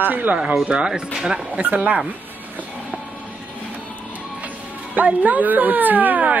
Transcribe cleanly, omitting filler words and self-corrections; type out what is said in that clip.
Tea light holder. It's a lamp. I love that.